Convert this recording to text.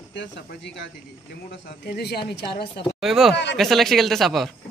त्या सापाची का दिली लय मोठा साप. त्या दिवशी आम्ही 4 वाजता. वैभव, कसं लक्ष गेलं त्या सापावर?